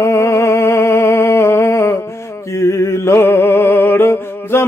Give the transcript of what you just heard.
की लड़।